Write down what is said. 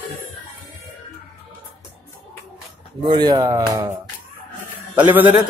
बढ़िया। ताली बजा रे।